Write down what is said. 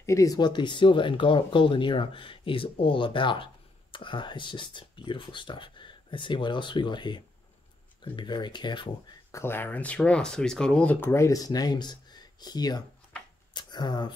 It is what the silver and golden era is all about. It's just beautiful stuff. Let's see what else we got here. Got to be very careful. Clarence Ross. So he's got all the greatest names here.